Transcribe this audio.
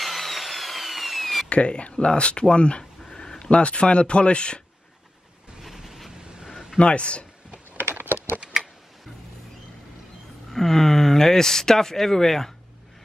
Okay, last one, last final polish. Nice. There is stuff everywhere.